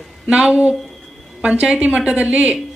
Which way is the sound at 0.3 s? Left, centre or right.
Centre.